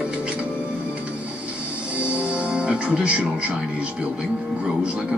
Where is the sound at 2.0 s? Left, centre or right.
Right.